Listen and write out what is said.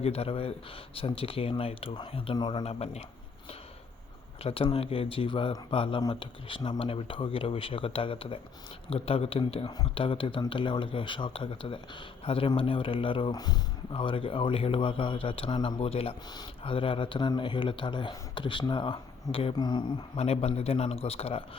ಧಾರಾವಾಹಿ ಸಂಚಿಕೆ ಏನಾಯಿತು ಎಂದು ನೋಡೋಣ ಬನ್ನಿ. ರಚನಾಗೆ ಜೀವ, ಬಾಲ ಮತ್ತು ಕೃಷ್ಣ ಮನೆ ಬಿಟ್ಟು ಹೋಗಿರೋ ವಿಷಯ ಗೊತ್ತಾಗುತ್ತದೆ. ಗೊತ್ತಾಗುತ್ತಿದ್ದಂತಲೇ ಅವಳಿಗೆ ಶಾಕ್ ಆಗುತ್ತದೆ. ಆದರೆ ಮನೆಯವರೆಲ್ಲರೂ ಅವರಿಗೆ ಅವಳು ಹೇಳುವಾಗ ರಚನಾ ನಂಬುವುದಿಲ್ಲ. ಆದರೆ ರಚನಾ ಹೇಳುತ್ತಾಳೆ, ಕೃಷ್ಣಗೆ ಮನೆ ಬಂದಿದ್ದೆ ನನಗೋಸ್ಕರ.